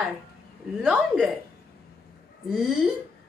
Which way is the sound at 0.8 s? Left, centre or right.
Centre.